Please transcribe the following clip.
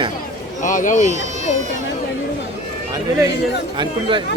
ആ, ഞാൻ പോയി. എനിക്കും.